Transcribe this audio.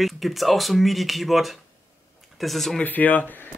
Gibt es auch so ein MIDI-Keyboard. Das ist ungefähr